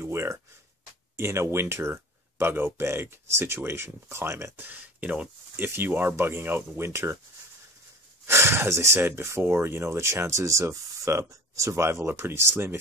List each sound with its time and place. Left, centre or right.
0.0 s speech: right
4.6 s speech: right
5.6 s speech: right
8.3 s speech: right